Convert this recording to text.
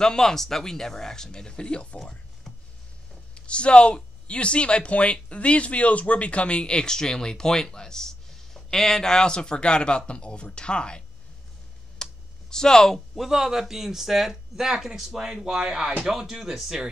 Some months that we never actually made a video for. So, you see my point, these videos were becoming extremely pointless. And I also forgot about them over time. So, with all that being said, that can explain why I don't do this series.